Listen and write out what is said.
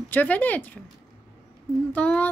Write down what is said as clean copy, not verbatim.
Deixa eu ver dentro. Nossa.